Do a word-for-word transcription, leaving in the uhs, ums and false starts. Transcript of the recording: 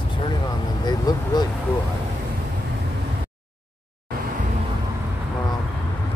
Turn it on them. They look really cool. Wow.